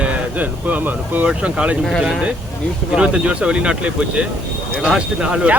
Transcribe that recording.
இது 30, ஆமாம், 30 வருஷம் காலேஜ் முடிச்சதுலேருந்து 25 வருஷம் வெளிநாட்டிலே போச்சு. லாஸ்ட்டு 4 வருஷம்.